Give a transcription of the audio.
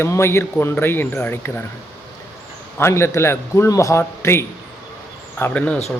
செம்மயிர் கொன்றை என்று அழைக்கிறார்கள். ஆங்கிலத்தில் குல்மொஹார் ட்ரீ அப்படின்னு.